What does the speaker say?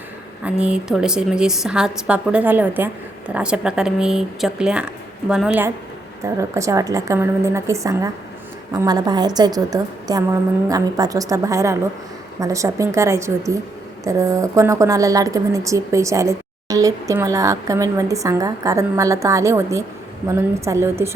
आणि थोडेसे म्हणजे 6च पापड झाल्या होत्या. तर अशा प्रकारे मी चकल्या बनवल्यात. तर कशा वाटल्या कमेंटमध्ये नक्कीच सांगा. मग मला बाहेर जायचं होतं, त्यामुळं मग आम्ही 5 वाजता बाहेर आलो. मला शॉपिंग करायची होती. तर कोणाकोणाला लाडक्या बहिणीचे पैसे आले ते मला कमेंटमध्ये सांगा, कारण मला तर आले होते म्हणून मी चालले होते.